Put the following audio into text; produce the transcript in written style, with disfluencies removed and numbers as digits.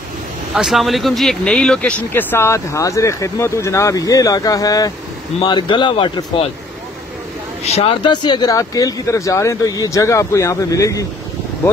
अस्सलाम वालेकुम जी, एक नई लोकेशन के साथ हाजिर खिदमत हूँ जनाब। ये इलाका है मारगला वाटरफॉल। शारदा से अगर आप केल की तरफ जा रहे हैं तो ये जगह आपको यहाँ पे मिलेगी। बहुत।